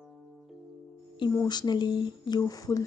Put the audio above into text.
Emotionally, you